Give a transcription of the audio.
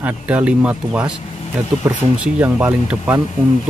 Ada 5 tuas, yaitu berfungsi yang paling depan untuk